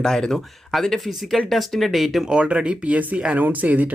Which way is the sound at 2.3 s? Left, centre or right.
Right.